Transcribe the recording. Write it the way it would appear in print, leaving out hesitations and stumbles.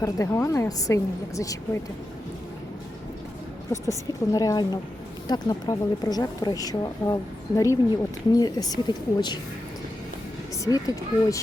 Кардигани сині, як зачепити. Просто світло нереально. Так направили прожектори, що на рівні от мені світить очі. Світить очі.